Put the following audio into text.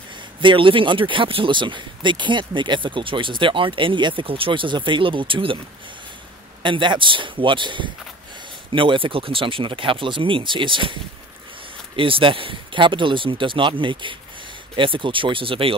They are living under capitalism. They can't make ethical choices. There aren't any ethical choices available to them. And that's what no ethical consumption under capitalism means, is that capitalism does not make ethical choices available.